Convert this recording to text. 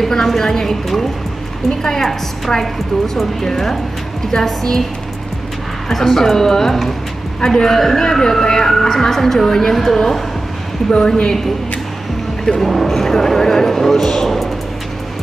Penampilannya itu, ini kayak Sprite gitu, soda, dikasih asam Jawa. Ada ini ada kayak asam-asam Jawanya gitu loh di bawahnya itu. Aduh, aduh, aduh, aduh, aduh. Terus.